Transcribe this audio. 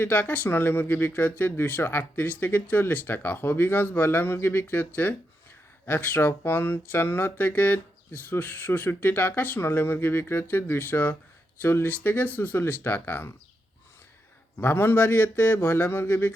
টাকা, সোনালী মুরগি বিক্রি হচ্ছে 238 থেকে 40 টাকা। হবিগঞ্জ ব্রয়লার মুরগি বিক্রি হচ্ছে 155 থেকে 66 টাকা, সোনালী মুরগি বিক্রি হচ্ছে 240 থেকে 44 টাকা। ব্রাহ্মণবাড়িয়াতে ব্রয়লার মুরগি বিক্রি।